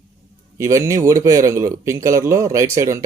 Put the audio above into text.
ఇవన్నీ ఓడిపోయే రంగులు పింక్ కలర్లో రైట్ సైడ్ ఉంటాయి.